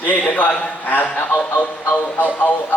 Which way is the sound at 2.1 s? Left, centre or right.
Left.